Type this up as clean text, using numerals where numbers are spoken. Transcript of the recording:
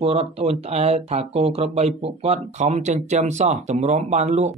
ពលរដ្ឋត្អូញត្អែរថាគោក្របីពួកគាត់ខំចិញ្ចឹមសោះទម្រាំបានលក់។